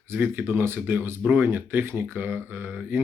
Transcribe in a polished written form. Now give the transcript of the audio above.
Звідки до нас іде озброєння, техніка,